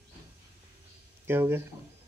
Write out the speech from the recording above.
क्या हो गया?